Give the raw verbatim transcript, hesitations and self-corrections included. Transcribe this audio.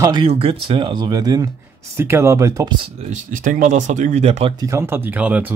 Mario Götze, also wer den Sticker da bei Topps, ich, ich denke mal, das hat irgendwie der Praktikant hat die Karte.